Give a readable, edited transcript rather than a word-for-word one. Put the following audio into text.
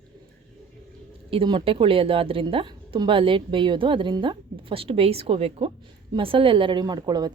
ಇದು ಮೊಟ್ಟೆ ಕೋಳಿ ಅಲ್ಲ, ಆದ್ದರಿಂದ ತುಂಬ ಲೇಟ್ ಬೇಯೋದು. ಅದರಿಂದ ಫಸ್ಟ್ ಬೇಯಿಸ್ಕೋಬೇಕು. ಮಸಾಲೆ ಎಲ್ಲ ರೆಡಿ ಮಾಡ್ಕೊಳ್ಳೋ.